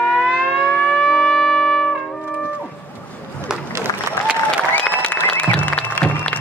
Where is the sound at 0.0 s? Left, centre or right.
Centre.